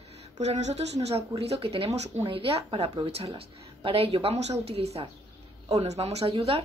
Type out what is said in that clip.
Pues a nosotros se nos ha ocurrido que tenemos una idea para aprovecharlas. Para ello vamos a utilizar o nos vamos a ayudar.